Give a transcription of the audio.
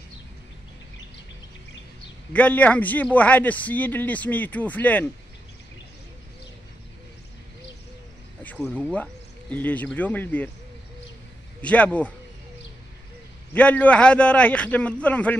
قال لهم جيبوا هذا السيد اللي سميتو فلان. شكون هو اللي جبدوه من البير؟ جابوه، قال له هذا راه يخدم الظلم في.